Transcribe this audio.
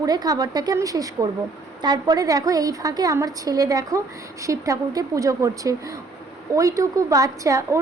দুপুরে খাবারটাকে আমি শেষ করব। তারপরে দেখো এই ফাঁকে আমার ছেলে দেখো শিব ঠাকুরকে পুজো করছে। ওইটুকু বাচ্চা, ওর।